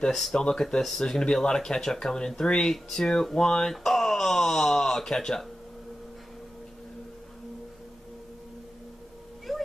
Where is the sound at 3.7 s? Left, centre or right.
Centre.